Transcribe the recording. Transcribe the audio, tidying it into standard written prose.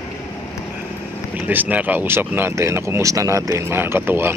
At least nakausap natin, nakumusta natin, mga katuwang.